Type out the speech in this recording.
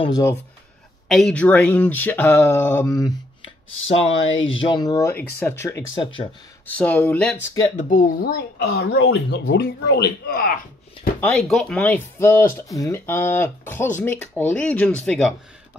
Of age range, size, genre, etc., etc. So let's get the ball rolling, not rolling, rolling. I got my first Cosmic Legions figure.